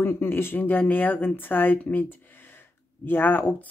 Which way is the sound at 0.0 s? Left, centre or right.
Left.